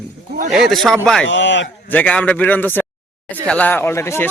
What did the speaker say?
এই তো সবাই জায়গা আমরা বীরেন্দ্র খেলা অলরেডি শেষ।